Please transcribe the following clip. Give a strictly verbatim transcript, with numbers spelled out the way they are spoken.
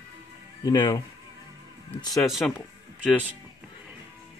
You know, it's that simple. Just